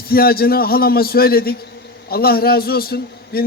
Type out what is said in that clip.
İhtiyacını halama söyledik. Allah razı olsun. Bir